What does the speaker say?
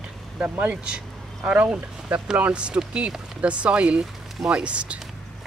The mulch around the plants to keep the soil moist.